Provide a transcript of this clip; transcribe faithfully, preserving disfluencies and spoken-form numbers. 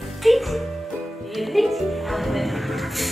Tietje. Tietje.